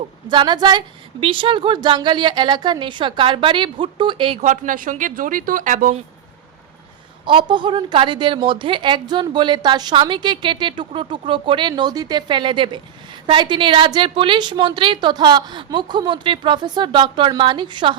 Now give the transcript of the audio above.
জানা যায়, বিশালগড় জাঙ্গালিয়া এলাকার নেশা কারবারি ভুট্টু এই ঘটনার সঙ্গে জড়িত এবং অপহরণকারীদের মধ্যে একজন বলে তার স্বামীকে কেটে টুকরো টুকরো করে নদীতে ফেলে দেবে। তাই তিনি রাজ্যের পুলিশ মন্ত্রী তথা মুখ্যমন্ত্রী প্রফেসর ডক্টর মানিক সাহা।